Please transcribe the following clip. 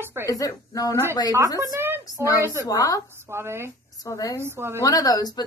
Is it? No, not Labe. Aquanet? Or is it Suave? Suave. Suave? Suave. One of those, but